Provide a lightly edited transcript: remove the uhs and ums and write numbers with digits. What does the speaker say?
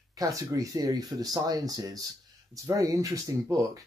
Category Theory for the Sciences. It's a very interesting book.